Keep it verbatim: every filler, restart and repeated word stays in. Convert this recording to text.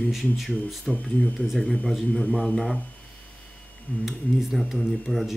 dziewięćdziesięciu stopni, no to jest jak najbardziej normalna. Nic na to nie poradzimy.